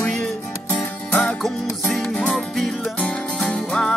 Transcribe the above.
Wagons immobiles.